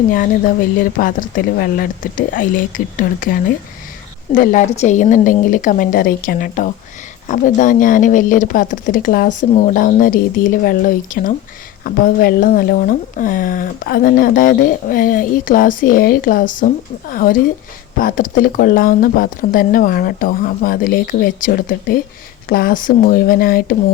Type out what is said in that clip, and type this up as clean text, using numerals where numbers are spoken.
ഞാനിതാ വലിയൊരു പാത്രത്തിൽ വെള്ളം എടുത്തിട്ട് അതിലേക്ക് ഇട്ട് കൊടുക്കുകയാണ്. ഇതെല്ലാവരും ചെയ്യുന്നുണ്ടെങ്കിൽ കമൻറ്റ് അറിയിക്കണം കേട്ടോ. അപ്പോൾ ഇതാ ഞാൻ വലിയൊരു പാത്രത്തിൽ ഗ്ലാസ് മൂടാവുന്ന രീതിയിൽ വെള്ളം ഒഴിക്കണം. അപ്പോൾ വെള്ളം നല്ലോണം അതന്നെ, അതായത് ഈ ഗ്ലാസ് 7 ഗ്ലാസും ഒരു പാത്രത്തിൽ കൊള്ളാവുന്ന പാത്രം തന്നെ വേണം കേട്ടോ. അപ്പോൾ അതിലേക്ക് വെച്ച് കൊടുത്തിട്ട് ഗ്ലാസ് മുഴുവനായിട്ട്.